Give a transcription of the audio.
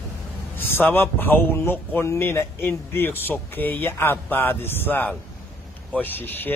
Sabab ha u noqonina in dhiig sokeeye aad daadisaan oo shishe.